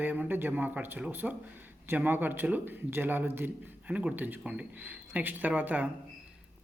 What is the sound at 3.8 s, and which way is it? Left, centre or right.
Speech, right.